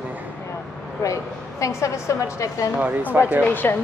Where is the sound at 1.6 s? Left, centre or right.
Left.